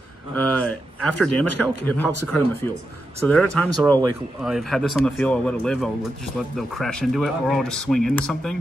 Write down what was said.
After damage calc, it pops a card in the field. So there are times where I've had this on the field, I'll let it live, I'll just let they'll crash into it, or I'll just swing into something.